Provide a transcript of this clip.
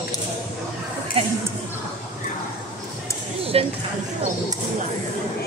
生。